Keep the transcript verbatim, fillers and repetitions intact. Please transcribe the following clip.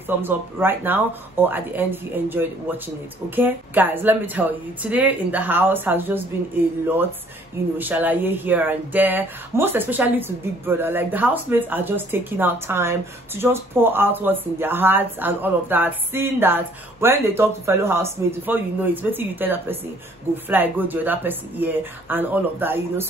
Thumbs up right now or at the end if you enjoyed watching it. Okay guys, let me tell you, today in the house has just been a lot, you know, shalaye here and there, most especially to Big Brother. Like, the housemates are just taking out time to just pour out what's in their hearts and all of that, seeing that when they talk to fellow housemates, before you know it, wetin you tell that person go fly go the other person ear and all of that, you know.